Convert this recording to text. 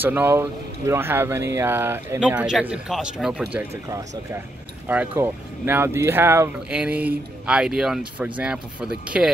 So no, we don't have any No projected cost right now. No projected cost. Okay. All right, cool. Now, do you have any idea on, for example, for the kit?